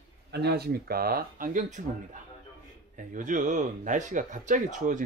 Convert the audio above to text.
안녕하십니까, 안경튜브입니다. 요즘 날씨가 갑자기 추워진.